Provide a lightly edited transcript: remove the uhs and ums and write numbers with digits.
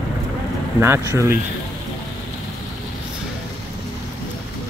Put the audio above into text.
Naturally.